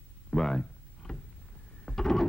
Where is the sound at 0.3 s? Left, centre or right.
Centre.